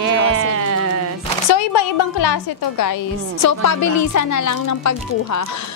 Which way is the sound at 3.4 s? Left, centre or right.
Left.